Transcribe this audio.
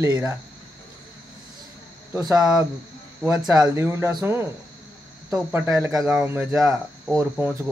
ले रहा। तो साहब वह चाल दी उंडा सु तो पटेल का गांव में जा और पहुंच।